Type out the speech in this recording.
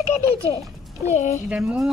के नीचे ये। इधर मुंह।